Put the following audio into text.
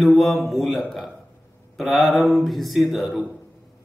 ಮೂಲಕ ಪ್ರಾರಂಭಿಸಿದರು.